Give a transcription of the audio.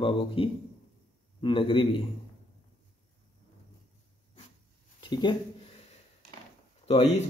नवाबों की नगरी भी है। ठीक है, तो आइए।